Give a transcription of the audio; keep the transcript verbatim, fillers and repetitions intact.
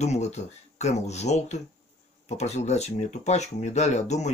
Думал, это Camel желтый. Попросил дать мне эту пачку, мне дали, а дома.